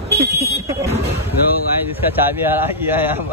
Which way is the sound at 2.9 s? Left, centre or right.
Centre.